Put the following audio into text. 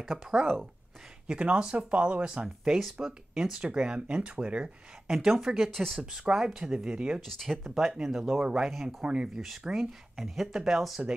A pro. You can also follow us on Facebook, Instagram, and Twitter. And don't forget to subscribe to the video. Just hit the button in the lower right-hand corner of your screen and hit the bell so that